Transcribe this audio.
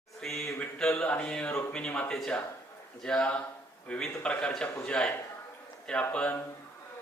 श्री विठ्ठल आणि रुक्मिणी मातेच्या ज्या विविध प्रकारच्या पूजा आहेत, त्या आपण.